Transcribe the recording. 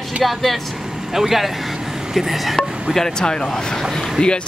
She got this, and we got it. Get this. We got it tied off. You guys.